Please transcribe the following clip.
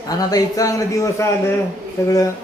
आणि आता हे चांगलं दिवस आलं सगळं.